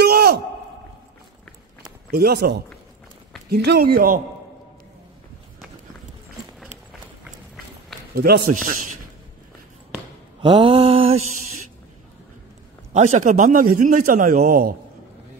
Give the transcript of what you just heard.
김정옥! 어디 갔어? 김정옥이요. 어디 갔어, 씨. 아씨. 아씨, 아까 만나게 해준다 했잖아요.